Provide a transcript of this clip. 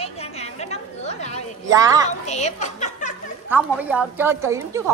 Cái ngân hàng nó đóng cửa rồi. Dạ. Không kịp. Không mà bây giờ chơi kỳ lắm chú.